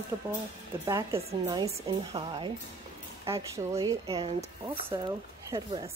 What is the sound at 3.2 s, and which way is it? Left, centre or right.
Speech, centre.